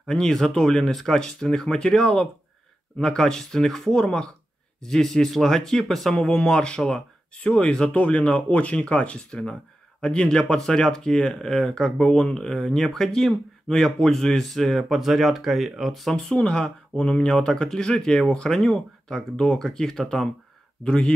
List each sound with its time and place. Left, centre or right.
0.0 s speech: centre
16.3 s speech: centre